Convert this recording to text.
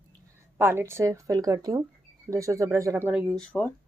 Palette से fill करती हूँ। This is the brush that I am gonna use for.